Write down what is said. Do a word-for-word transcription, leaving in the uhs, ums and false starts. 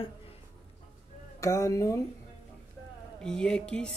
Canon I X.